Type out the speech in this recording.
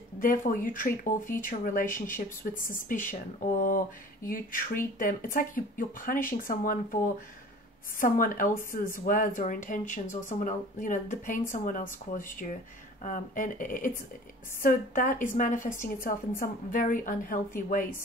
Therefore, you treat all future relationships with suspicion, or you treat them, it's like you're punishing someone for someone else's words or intentions, or someone else, you know, the pain someone else caused you. And it's so that is manifesting itself in some very unhealthy ways.